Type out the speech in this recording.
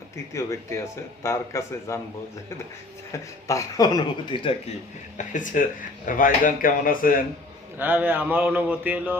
তৃতীয় ব্যক্তি আছে, তার কাছে জানবো যে তার অনুভূতিটা কি। আচ্ছা, ভাইজান কেমন আছেন? হ্যাঁ ভাই, আমার অনুভূতি হলো।